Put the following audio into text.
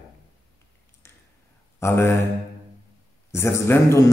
Ale ze względu